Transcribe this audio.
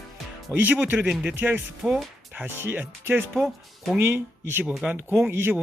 25T로 되어 있는데 TRX4 다시 TRX4 02 25, 그러니까 025.